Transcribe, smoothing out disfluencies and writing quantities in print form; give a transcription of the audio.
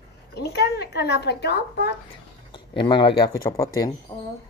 Ini kan kenapa copot? Emang lagi aku copotin. Oh.